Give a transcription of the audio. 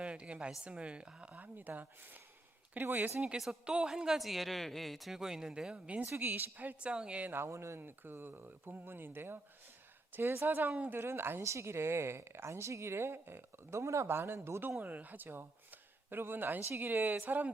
이렇게 말씀을 합니다. 그리고 예수님께서 또 한 가지 예를 들고 있는데요. 민수기 28장에 나오는 그 본문인데요. 제사장들은 안식일에 너무나 많은 노동을 하죠. 여러분, 안식일에 사람